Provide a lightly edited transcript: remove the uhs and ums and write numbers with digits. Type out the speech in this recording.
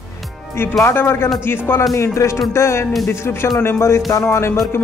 ఈ ప్లాట్ ఎవరికైనా తీసుకోవాలని ఇంట్రెస్ట్ ఉంటే నేను డిస్క్రిప్షన్లో నెంబర్ ఇస్తాను, ఆ నెంబర్కి.